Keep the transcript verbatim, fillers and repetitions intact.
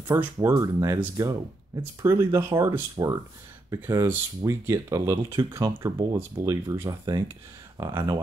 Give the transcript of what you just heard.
The first word in that is go. It's probably the hardest word because we get a little too comfortable as believers, I think. Uh, I know.